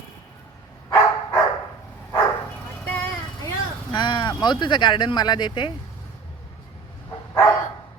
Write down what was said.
हां माऊ, तुझं गार्डन मला देते.